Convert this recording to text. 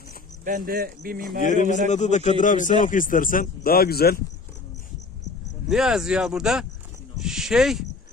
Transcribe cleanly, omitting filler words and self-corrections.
Ben de bir mimari olarak Yerimizin adı da Kadir abi, sen oku istersen. Daha güzel. Ne yazıyor burada? Şeyh.